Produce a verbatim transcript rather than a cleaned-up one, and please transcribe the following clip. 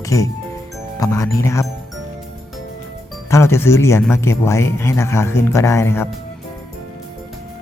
เค ประมาณนี้นะครับ ถ้าเราจะซื้อเหรียญมาเก็บไว้ให้ราคาขึ้นก็ได้นะครับ